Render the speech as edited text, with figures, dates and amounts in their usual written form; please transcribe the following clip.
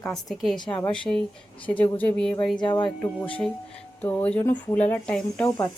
কাজ থেকে এসে আবার সেই সেজে গুজে বিয়ে বাড়ি যাওয়া একটু বসেই, তো ওই জন্য ফুল আনার টাইমটাও পাচ্ছি।